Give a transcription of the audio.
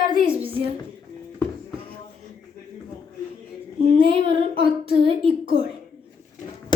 Neredeyiz biz ya? Neymar'ın attığı ilk gol.